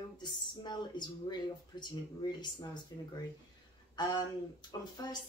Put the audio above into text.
The smell is really off-putting. It really smells vinegary. On first